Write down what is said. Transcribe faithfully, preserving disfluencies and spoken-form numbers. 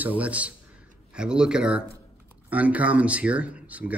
So let's have a look at our uncommons here. Some